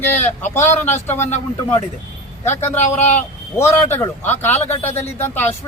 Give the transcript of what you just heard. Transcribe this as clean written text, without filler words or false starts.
ಅಪಾರ ನಷ್ಟವನ್ನು ಉಂಟು ಮಾಡಿದೆ. ಯಾಕಂದ್ರೆ ಅವರ ಹೋರಾಟಗಳು ಆ ಕಾಲಘಟ್ಟದಲ್ಲಿದ್ದಂಥ.